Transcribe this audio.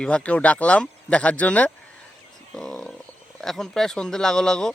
বিভাগকেও ডাকলাম দেখার জন্যে। তো এখন প্রায় সন্ধে লাগো লাগো।